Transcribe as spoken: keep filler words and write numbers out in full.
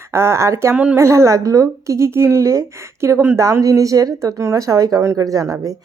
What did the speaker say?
আর কেমন মেলা লাগলো, কি কি কিনলে, কীরকম দাম জিনিসের, তো তোমরা সবাই কমেন্ট করে জানাবে।